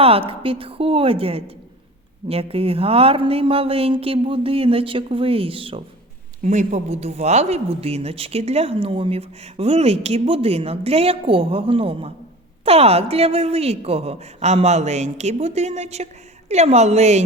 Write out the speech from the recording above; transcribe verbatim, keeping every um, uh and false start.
Так, підходять. Який гарний маленький будиночок вийшов. Ми побудували будиночки для гномів. Великий будинок для якого гнома? Так, для великого, а маленький будиночок для маленького.